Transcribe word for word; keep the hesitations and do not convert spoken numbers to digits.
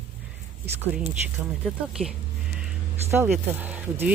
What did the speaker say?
Із корінчиками. Та так і стали та в дві.